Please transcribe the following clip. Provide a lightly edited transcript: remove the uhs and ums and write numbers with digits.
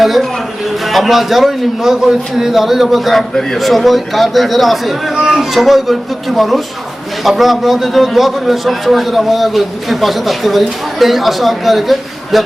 আমরা যারাই নিম্ন করেছি, যারাই আমরা সবাই কার্ডে যারা আছে সবাই গরিব দুঃখী মানুষ। আমরা আপনাদের জন্য দোয়া করবেন সবসময় যেন আমরা গরিব দুঃখীর পাশে থাকতে পারি, এই আশা আকাঙ্ক্ষা রেখে।